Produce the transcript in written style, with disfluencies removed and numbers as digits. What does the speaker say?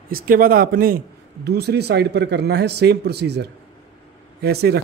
इसके बाद आपने दूसरी साइड पर करना है सेम प्रोसीजर, ऐसे रख।